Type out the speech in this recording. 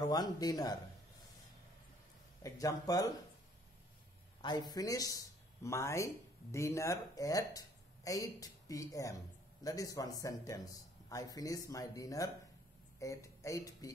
One, dinner. Example, I finish my dinner at 8 p.m. That is one sentence. I finish my dinner at 8 p.m.